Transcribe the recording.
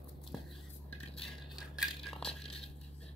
(no speech)